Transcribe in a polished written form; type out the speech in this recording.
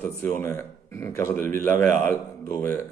Stazione in casa del Villarreal, dove